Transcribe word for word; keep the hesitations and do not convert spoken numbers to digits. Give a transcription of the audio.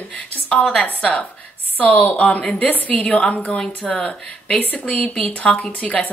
Just all of that stuff. So um, in this video, I'm going to basically be talking to you guys.